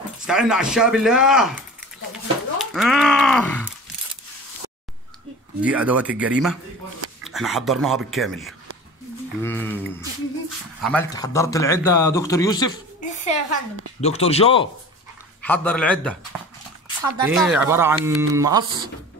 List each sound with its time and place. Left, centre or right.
0.3 s speech: centre
2.6 s speech: centre
5.6 s speech: centre
10.8 s speech: centre
15.4 s speech: centre